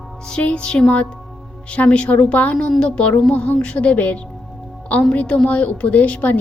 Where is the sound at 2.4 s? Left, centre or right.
Left.